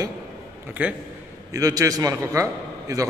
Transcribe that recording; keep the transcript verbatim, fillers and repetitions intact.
Okay, ఇది వచ్చేసి మనకు ఒక ఇది ఒక.